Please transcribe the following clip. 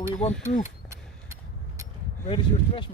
We want proof. Where is your trash?